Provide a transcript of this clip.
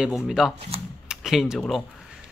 봅니다. 개인적으로.